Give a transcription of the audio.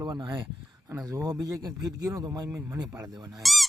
પાડવાના હે. અને જો બીજે ક્યાંક ફીટ કર્યો તો માઇન માઇન મને પાડી દેવાના હે.